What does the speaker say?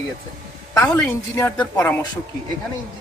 গেছে। তাহলে ইঞ্জিনিয়ারদের পরামর্শ কি? এখানে?